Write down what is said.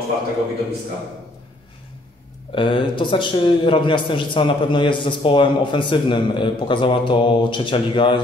Czwartego widowiska. To znaczy Radunia Stężyca na pewno jest zespołem ofensywnym. Pokazała to trzecia liga.